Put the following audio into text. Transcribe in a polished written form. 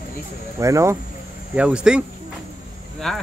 Bueno, ¿y Agustín?